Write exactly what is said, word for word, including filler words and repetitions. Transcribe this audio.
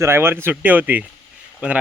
रविवारची सुट्टी होती पण.